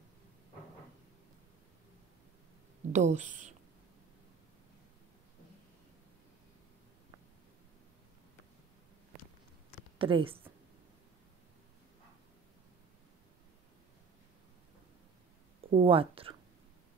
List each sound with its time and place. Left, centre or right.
2.9 s speech: right
9.9 s a woman's voice: right
15.7 s speech: right